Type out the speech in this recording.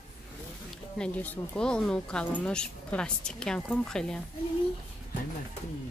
Наҷо сумко, уну калонош пластикиян ком хелеан.